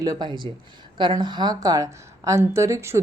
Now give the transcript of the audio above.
पाहिजे, कारण हा काळ आंतरिक.